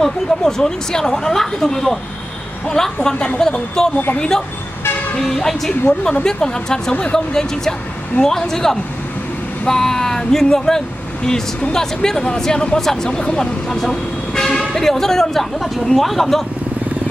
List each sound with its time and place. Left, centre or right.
0.0 s speech: centre
8.2 s speech: centre